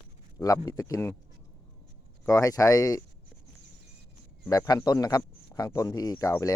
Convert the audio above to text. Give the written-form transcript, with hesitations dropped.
Rabbit Skin ก็ให้ใช้ แบบขั้นต้นนะครับ ข้างต้นที่กล่าวไปแล้ว